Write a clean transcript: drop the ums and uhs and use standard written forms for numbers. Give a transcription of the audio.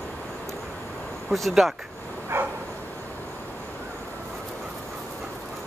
Where's the duck?